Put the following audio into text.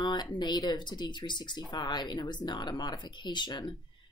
Not native to D365, and it was not a modification.